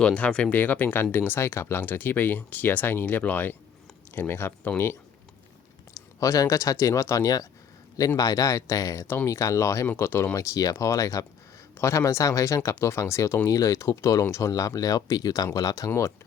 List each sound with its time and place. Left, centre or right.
0.0 s speech: centre
0.5 s speech: left
1.4 s speech: left
4.1 s speech: left
5.9 s speech: left
9.0 s speech: left
10.0 s speech: left
10.3 s speech: left
11.8 s speech: left